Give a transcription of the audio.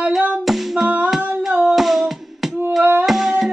Malo, malo, tú eres.